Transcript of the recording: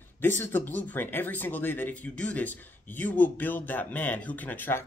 This is the blueprint every single day that if you do this, you will build that man who can attract.